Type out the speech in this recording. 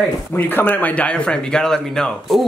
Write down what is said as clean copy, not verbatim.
Hey, when you're coming at my diaphragm, you got to let me know. Ooh.